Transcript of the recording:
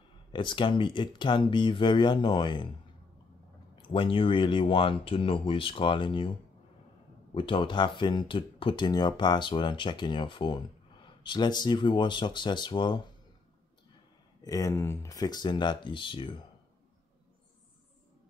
It can be very annoying when you really want to know who is calling you without having to put in your password and checking your phone. So let's see if we were successful in fixing that issue.